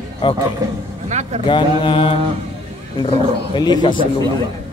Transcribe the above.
Ok. Gana rojo. Elija su lugar.